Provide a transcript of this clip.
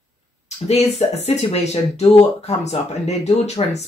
This situation do comes up and they do transpire.